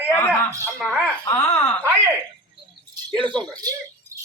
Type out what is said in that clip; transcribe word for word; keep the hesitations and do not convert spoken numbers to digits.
ஆஹா. அம்மா. ஆ. தாயே, என்ன சொல்றேன்?